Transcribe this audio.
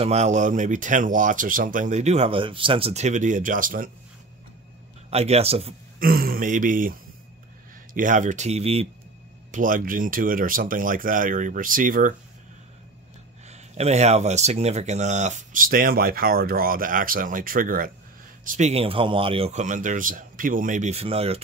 Amount of load, maybe 10 watts or something. They do have a sensitivity adjustment. I guess if maybe you have your TV plugged into it or something like that, or your receiver, it may have a significant enough standby power draw to accidentally trigger it. Speaking of home audio equipment, there's people may be familiar with